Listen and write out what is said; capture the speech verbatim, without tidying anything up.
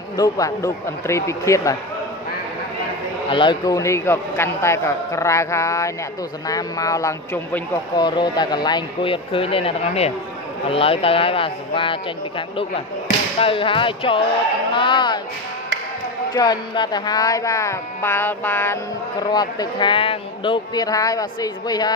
ឌូកបាទ ឌូកអន្ត្រីពិឃាតបាទ។ ឥឡូវគូនេះក៏កាន់តែក៏ក្រើកហើយ អ្នកទស្សនាមកឡើងជុំវិញក៏ករោតែកន្លែងអង្គុយអត់ឃើញទេអ្នកទាំងអស់គ្នា។ ឥឡូវទៅហើយបាទ សវ៉ាចេញពីខាងឌូកបាទ ទៅហើយចូលថ្នាក់ចេញបាទទៅហើយបាទ បាល់បានគ្រាប់ទៅខាងឌូកទៀតហើយបាទ ស៊ីស្វីហើយ។